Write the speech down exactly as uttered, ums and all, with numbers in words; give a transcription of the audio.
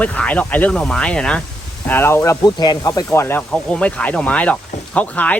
ไม่ขายหรอกไอ้เรื่องหน่อไม้เนี่ยนะอ่าเราเราพูดแทนเขาไปก่อนแล้วเขาคงไม่ขายหน่อไม้หรอกเขาขาย